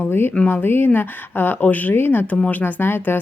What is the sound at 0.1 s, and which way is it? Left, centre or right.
Speech, left.